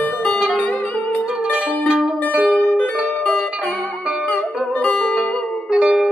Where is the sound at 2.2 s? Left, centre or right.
Right.